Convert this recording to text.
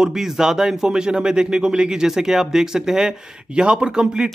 और भी ज्यादा इंफॉर्मेशन हमें देखने को मिलेगी। जैसे कि आप देख सकते हैं यहां पर कंप्लीट।